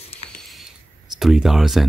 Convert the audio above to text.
It's $3.